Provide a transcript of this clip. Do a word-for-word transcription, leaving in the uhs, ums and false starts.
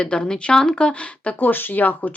Дарничанка. Також я хочу.